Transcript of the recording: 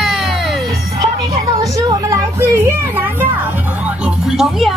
后面看到的是我们来自越南的朋友。